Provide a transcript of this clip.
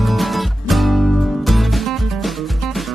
(no speech)